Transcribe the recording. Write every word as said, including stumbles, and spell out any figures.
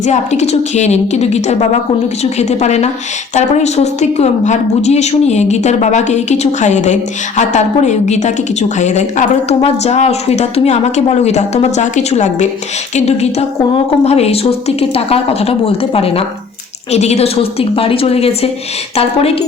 যে আপনি কিছু খেয়ে নিন, কিন্তু গীতার বাবা কোনো কিছু খেতে পারে না। তারপরে স্বস্তিক ভাট বুঝিয়ে শুনিয়ে গীতার বাবাকে কিছু খাইয়ে দেয়, আর তারপরে গীতাকে কিছু খাইয়ে দেয়। আবার তোমার যা অসুবিধা তুমি আমাকে বলো গীতা, তোমার যা কিছু লাগবে। কিন্তু গীতা কোনোরকমভাবেই স্বস্তিককে টাকার কথাটা বলতে পারে না। এদিকে তো স্বস্তিক বাড়ি চলে গেছে। তারপরে।